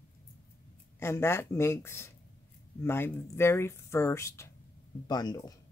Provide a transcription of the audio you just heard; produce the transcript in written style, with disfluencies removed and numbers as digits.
And that makes my very first bundle.